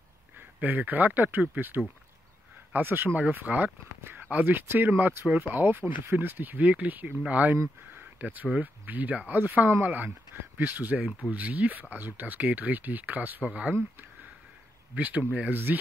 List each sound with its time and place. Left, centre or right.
0.6 s speech: right
7.9 s a sound: right
8.5 s speech: right
15.0 s speech: right